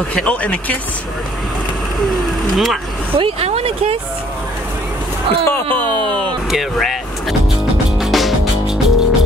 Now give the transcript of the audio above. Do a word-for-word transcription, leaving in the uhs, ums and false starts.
Okay, oh, and a kiss. Mwah. Wait, I want a kiss. Oh, get rat.